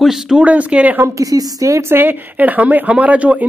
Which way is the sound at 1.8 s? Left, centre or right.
Right.